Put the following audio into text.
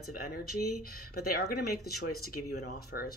Energy, but they are going to make the choice to give you an offer.